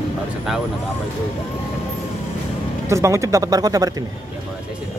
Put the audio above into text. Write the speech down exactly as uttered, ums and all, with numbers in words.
Baru setahun atau apa itu udah. Terus Bang Ucup dapat barcode berarti nih? Ya kalau saya sih.